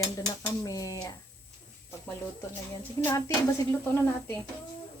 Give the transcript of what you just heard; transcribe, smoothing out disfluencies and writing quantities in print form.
Doon na kami. Pag maluto na yan. Sige na ate, basig luto na na ate.